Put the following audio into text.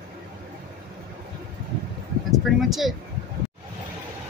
That's pretty much it.